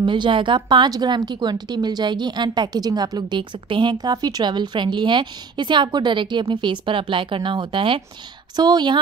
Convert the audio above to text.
मिल जाएगा। 5 ग्राम की क्वांटिटी मिल जाएगी एंड पैकेजिंग आप लोग देख सकते हैं काफ़ी ट्रैवल फ्रेंडली है। इसे आपको डायरेक्टली अपने फेस पर अप्लाई करना होता है। सो यहाँ।